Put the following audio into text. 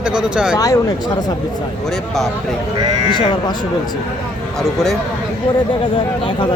কত চাই? চাই অনেক, 26.5 চাই। ওরে বাপরে। 20,500 বলছি। আর উপরে? উপরে দেখা যাক 1000।